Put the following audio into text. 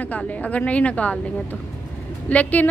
निकालें अगर नहीं निकालनी है तो। लेकिन।